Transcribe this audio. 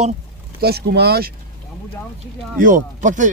Tašku máš? Já mu dám cigára. Jo, pak teď.